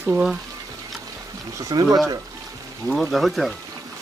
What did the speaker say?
Chua. Você não gosta. Não dá roteiro.